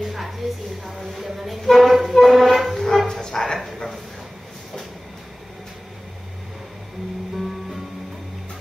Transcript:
ค่ะชื่อสีค่ะวันนี้จะมาเล่น ครับช้าๆนะเดี๋ยวก่อนครับ